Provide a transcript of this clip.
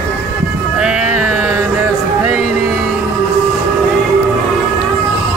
And there's some paintings.